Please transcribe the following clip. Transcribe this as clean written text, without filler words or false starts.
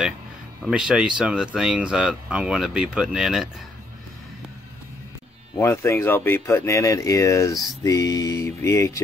Let me show you some of the things that I'm going to be putting in it. One of the things I'll be putting in it is the VHF.